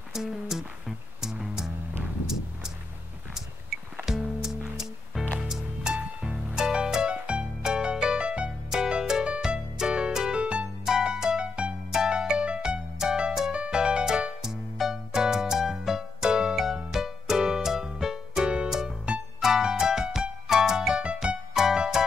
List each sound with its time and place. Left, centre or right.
0.1 s music: centre
4.0 s music: centre
19.1 s music: right
19.4 s music: centre
21.0 s music: right
21.5 s music: centre